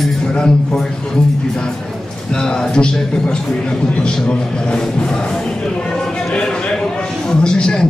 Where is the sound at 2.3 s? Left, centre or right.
Centre.